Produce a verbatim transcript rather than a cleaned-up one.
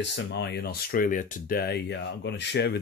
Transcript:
S M I in Australia today. Uh, I'm gonna share with